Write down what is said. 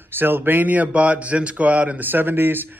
Sylvania bought Zinsco out in the 70s.